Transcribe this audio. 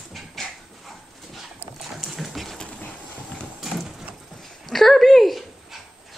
Kirby!